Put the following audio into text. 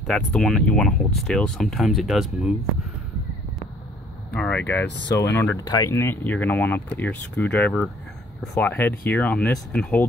That's the one that you want to hold still. Sometimes it does move. Alright guys, so in order to tighten it, you're going to want to put your screwdriver, your flathead here on this and hold.